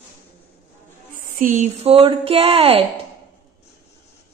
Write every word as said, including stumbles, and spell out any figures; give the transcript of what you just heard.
C for cat.